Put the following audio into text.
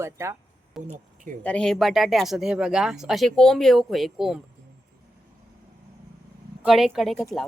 आता. तर हे बटाटे असत, हे बघा, असे कोंब येऊक होय, कोंब कडे कडेकच लाव.